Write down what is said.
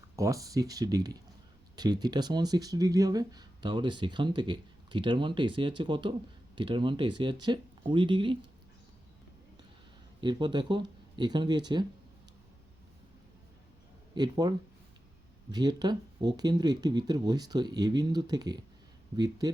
Cos 60 degree, 3 theta সমান 60 degree হবে। তাহলে সেখান থেকে থিটার মানটা এসে যাচ্ছে কত? থিটার মানটা এসে যাচ্ছে 20 ডিগ্রি। এরপর দেখো, এখানে দিয়েছে, এরপর ভিএরটা, ও কেন্দ্র একটি বৃত্তের বহিস্থ এ বিন্দু থেকে বৃত্তের।